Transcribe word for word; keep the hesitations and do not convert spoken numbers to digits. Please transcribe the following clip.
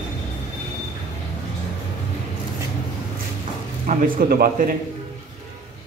अब इसको दबाते रहें।